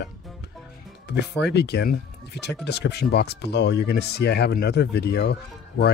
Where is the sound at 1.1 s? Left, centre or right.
Left.